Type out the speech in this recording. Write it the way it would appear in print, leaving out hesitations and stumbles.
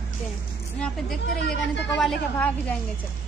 यहाँ पे देखते रहिएगा, नहीं तो कौवा लेके भाग जाएंगे सब।